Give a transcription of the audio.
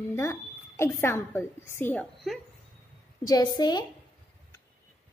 The example, see here. जैसे।